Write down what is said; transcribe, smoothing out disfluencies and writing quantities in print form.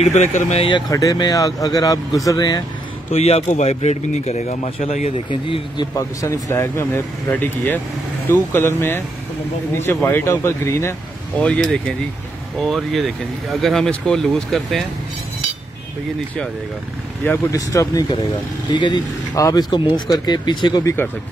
Speed breaker में या खड्डे में अगर आप गुजर रहे हैं तो ये आपको वाइब्रेट भी नहीं करेगा। माशाल्लाह ये देखें जी, ये पाकिस्तानी फ्लैग में हमने रेडी की है, 2 कलर में है, नीचे वाइट है ऊपर ग्रीन है। और ये देखें जी, और ये देखें जी, अगर हम इसको लूज़ करते हैं तो ये नीचे आ जाएगा, ये आपको डिस्टर्ब नहीं करेगा। ठीक है जी, आप इसको मूव करके पीछे को भी कर सकते हैं।